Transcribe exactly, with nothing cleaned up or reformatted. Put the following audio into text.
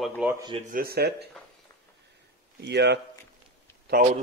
Glock G dezessete e a Taurus.